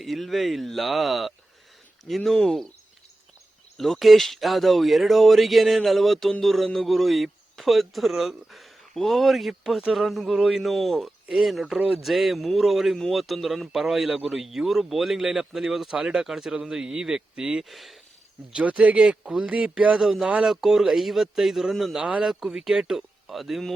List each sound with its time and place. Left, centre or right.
0.0 s speech: centre
3.8 s a man's voice: centre; by 17.6 s right
17.6 s speech: centre
18.9 s a man's voice: right
20.0 s speech: centre
20.3 s a man's voice: centre
20.6 s speech: centre